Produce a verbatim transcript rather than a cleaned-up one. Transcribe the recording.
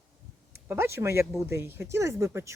Побачимо, як буде. І хотілося б почути.